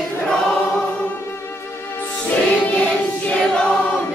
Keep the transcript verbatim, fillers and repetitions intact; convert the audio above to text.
Rąk, przynieś zielony.